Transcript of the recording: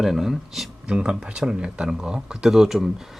전에는 16만 8천 원이었다는 거. 그때도 좀